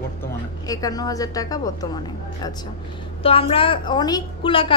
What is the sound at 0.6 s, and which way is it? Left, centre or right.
A woman's voice, centre.